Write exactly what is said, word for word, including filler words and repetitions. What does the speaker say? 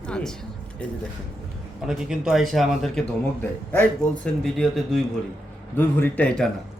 আচ্ছা। এই যে দেখেন, অনেকে কিন্তু আইসা আমাদেরকে ধমক দেয়, এই বলছেন ভিডিওতে দুই ভরি, দুই ভরিটা এটা না।